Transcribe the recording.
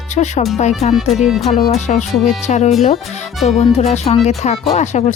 সবাইকে আন্তরিক ভালোবাসা ও শুভেচ্ছা রইল। তো বন্ধুরা সঙ্গে থাকো, আশা করছি।